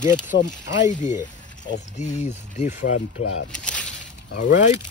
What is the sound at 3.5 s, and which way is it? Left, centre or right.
Speech, centre.